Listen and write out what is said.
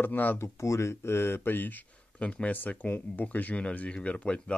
Ordenado por país, portanto começa com Boca Juniors e River Plate da